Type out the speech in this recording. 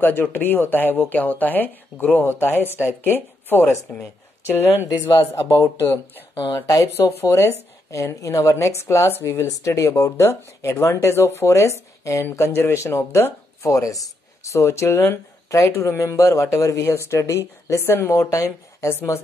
का जो tree होता है वो क्या होता है, grow होता है इस type के forest में। Children, this was about types of forest, and in our next class we will study about the advantage of forest and conservation of the forest. So children, try to remember whatever we have studied, listen more time as much.